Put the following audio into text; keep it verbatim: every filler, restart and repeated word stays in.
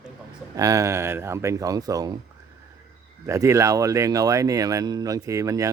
เป็นของสงฆ์ เออทำเป็นของสงฆ์ แต่ที่เราเล็งเอาไว้เนี่ยมันบางทีมันยัง